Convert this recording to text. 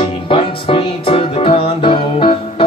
She invites me to the condo.